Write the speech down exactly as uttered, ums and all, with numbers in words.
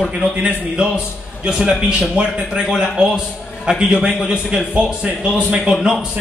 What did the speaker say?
Porque no tienes ni dos. Yo soy la pinche muerte, traigo la hoz. Aquí yo vengo, yo soy el Fose, todos me conocen.